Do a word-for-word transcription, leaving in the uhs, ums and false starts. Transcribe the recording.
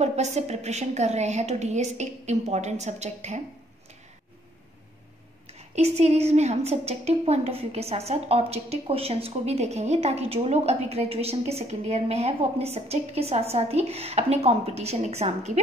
Purpose से preparation कर रहे हैं तो डी एस एक इम्पॉर्टेंट सब्जेक्ट है। इस सीरीज़ में हम subjective point of view के साथ साथ ऑब्जेक्टिव क्वेश्चंस को भी देखेंगे, ताकि जो लोग अभी ग्रेजुएशन के सेकेंड ईयर में है वो अपने सब्जेक्ट के साथ साथ ही अपने कॉम्पिटिशन एग्जाम की भी।